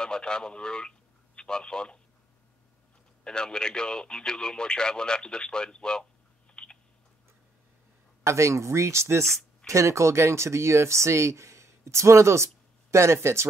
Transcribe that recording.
My time on the road. It's a lot of fun. And I'm going to go do a little more traveling after this fight as well. Having reached this pinnacle, getting to the UFC, it's one of those benefits,